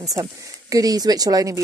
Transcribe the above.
Some goodies which will only be